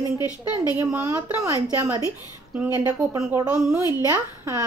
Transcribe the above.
നിങ്ങൾക്ക് ഇഷ്ടമുണ്ടെങ്കിൽ മാത്രം വാങ്ങിച്ചാൽ മതി. എന്റെ കൂപ്പൺ കോഡൊന്നുമില്ല.